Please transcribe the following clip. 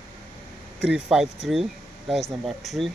353. That is number 3.